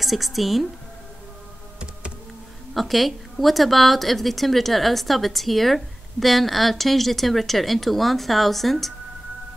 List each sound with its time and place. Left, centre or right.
0.0 s a woman's voice: centre
2.7 s a woman's voice: centre